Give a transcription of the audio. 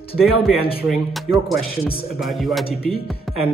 Today I'll be answering your questions about UITP and